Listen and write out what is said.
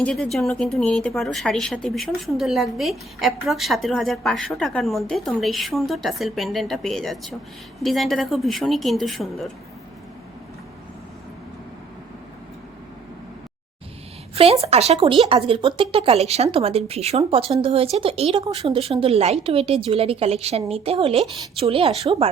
নিজেদের জন্য কিন্তু নিয়ে নিতে পারো, শাড়ির সাথে ভীষণ সুন্দর লাগবে। অ্যাপ্রক্স 17,500 টাকার মধ্যে তোমরা এই সুন্দর টাসেল পেন্ডেন্টটা পেয়ে যাচ্ছ। ডিজাইনটা দেখো ভীষণই কিন্তু সুন্দর। ফ্রেন্ডস, আশা করি আজকের প্রত্যেকটা কালেকশান তোমাদের ভীষণ পছন্দ হয়েছে। তো এইরকম সুন্দর সুন্দর লাইট ওয়েটের জুয়েলারি কালেকশান নিতে হলে চলে আসো।